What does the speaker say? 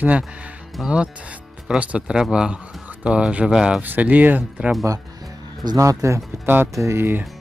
От просто треба, хто живе в селі, треба знати, питати і.